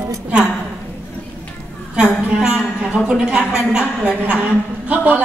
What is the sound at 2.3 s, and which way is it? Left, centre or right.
A woman's voice, centre.